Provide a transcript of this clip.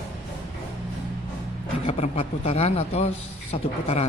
3/4 putaran atau satu putaran.